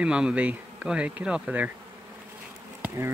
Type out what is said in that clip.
Hey, Mama Bee, go ahead, get off of there. And